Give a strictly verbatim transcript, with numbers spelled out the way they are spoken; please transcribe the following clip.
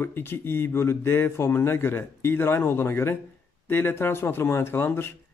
iki i bölü D formülüne göre i'ler aynı olduğuna göre D ile ters orantılı manyetik alandır.